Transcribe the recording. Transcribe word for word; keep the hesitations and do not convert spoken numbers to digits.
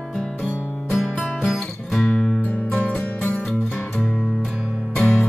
(no speech)